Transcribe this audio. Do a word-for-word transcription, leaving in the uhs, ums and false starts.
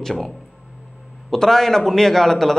உத்தராயண புண்ணிய காலத்தில்.